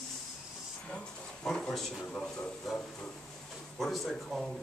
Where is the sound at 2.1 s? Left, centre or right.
Left.